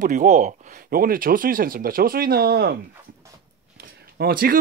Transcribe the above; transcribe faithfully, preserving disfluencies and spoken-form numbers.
불이고 요거는 저수위 센서입니다. 저수위는 어, 지금.